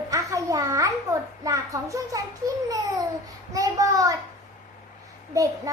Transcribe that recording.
อาขยานบทหลักของช่วงชั้นที่หนึ่งในบท เด็ก